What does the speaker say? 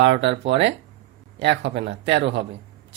12টার পরে 1 হবে না, 13 হবে।